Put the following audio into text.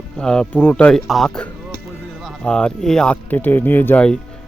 পুরোটাই আখ, আর এই আখ কেটে নিয়ে যায়।